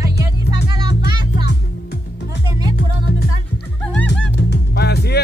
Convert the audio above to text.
Jenny saca la panza. No tenés, puro no te sale. Para así.